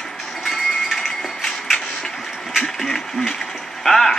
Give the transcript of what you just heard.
ああ。